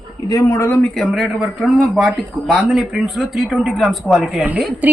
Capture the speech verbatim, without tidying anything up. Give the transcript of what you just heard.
ఇదే మోడల్ మీకు embroidery work లో బాటిక్ బాందిని ప్రింట్స్ లో three twenty grams quality అండి. త్రీ.